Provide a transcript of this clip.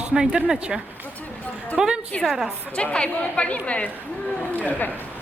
Na internecie. Powiem ci zaraz. Czekaj, bo my palimy. Czekaj.